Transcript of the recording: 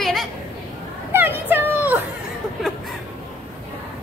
In it. Nagito!